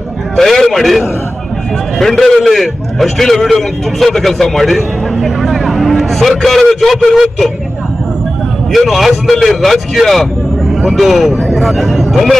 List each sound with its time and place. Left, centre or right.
0.4 s a man's voice: centre
8.7 s speech: centre